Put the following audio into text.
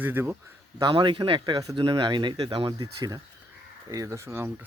দিয়ে দেবো। দামার এখানে একটা গাছের জন্য আমি আনি নাই, তাই দামার দিচ্ছি না। এই যে দর্শক আমটা।